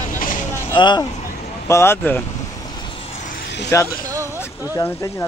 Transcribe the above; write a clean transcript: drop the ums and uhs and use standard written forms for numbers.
Ah, falado. O Thiago não entende nada.